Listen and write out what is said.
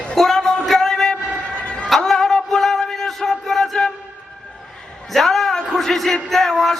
কোরআনুল কারীমে আল্লাহ রাব্বুল আলামিন ইরশাদ করেছেন, যারা খুশি চিত্তে।